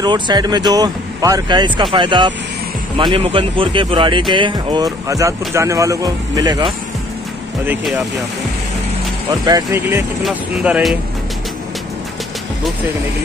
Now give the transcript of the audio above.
Road side में जो park है इसका फायदा आप माननीय मुकंदपुर के, बुराड़ी के और आजादपुर जाने वालों को मिलेगा। और देखिए आप यहाँ पे, और बैठने के लिए कितना सुंदर है ये, धूप सेकने के लिए।